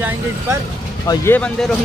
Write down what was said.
जाएंगे इस पर। और ये बंदे।